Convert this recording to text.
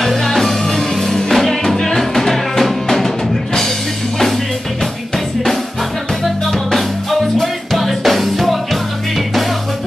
Life in these gangsters town. Look at the situation they got me facing. I can live a double life. I was raised by the streets, so I gotta be down with.